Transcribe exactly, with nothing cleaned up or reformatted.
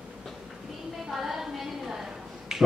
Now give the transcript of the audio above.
Cream में काला रंग मैंने मिलाया था।